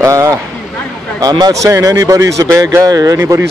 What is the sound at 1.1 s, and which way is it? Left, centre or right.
Speech, right.